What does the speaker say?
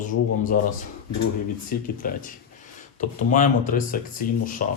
Покажу вам зараз другий відсік і третій. Тобто маємо трисекційну шафу.